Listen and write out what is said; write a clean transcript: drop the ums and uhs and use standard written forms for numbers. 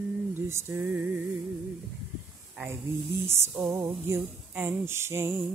Undisturbed. I release all guilt and shame.